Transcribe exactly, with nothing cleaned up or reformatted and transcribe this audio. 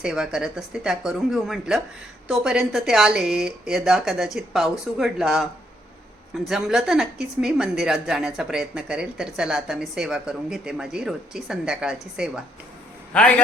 सेवा करत असते, त्या करून घेऊ म्हटलं. तोपर्यंत ते आले. यदा कदाचित पाऊस उघडला, जमलं तर नक्कीच मी मंदिरात जाण्याचा प्रयत्न करेल. तर चला, आता मी सेवा करून घेते, माझी रोजची संध्याकाळची सेवा. हाय.